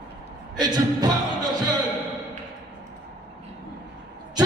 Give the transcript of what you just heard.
Et tu parles de jeûne. Tu